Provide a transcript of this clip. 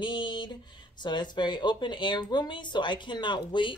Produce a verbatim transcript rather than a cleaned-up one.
Need. So that's very open and roomy. So I cannot wait.